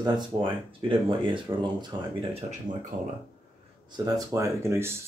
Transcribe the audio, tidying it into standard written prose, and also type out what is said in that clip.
So that's why it's been over my ears for a long time, you know, touching my collar. So that's why it's going to be